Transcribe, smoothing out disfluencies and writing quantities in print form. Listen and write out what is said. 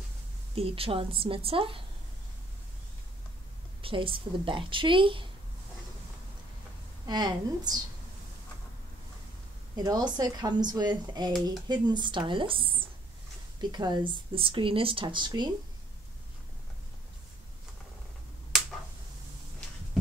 The transmitter, place for the battery, and it also comes with a hidden stylus because the screen is touchscreen.